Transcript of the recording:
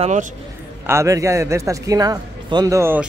Vamos a ver ya desde esta esquina fondos.